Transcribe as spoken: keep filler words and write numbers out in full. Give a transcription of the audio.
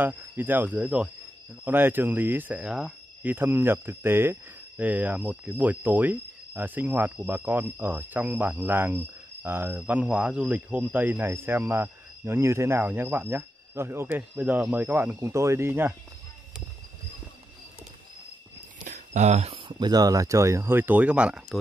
Video ở dưới rồi. Hôm nay Trường Lý sẽ đi thâm nhập thực tế về một cái buổi tối à, sinh hoạt của bà con ở trong bản làng à, văn hóa du lịch Homestay này, xem à, nó như thế nào nhé các bạn nhé. Rồi ok, bây giờ mời các bạn cùng tôi đi nhá. À, bây giờ là trời hơi tối các bạn ạ. Tối.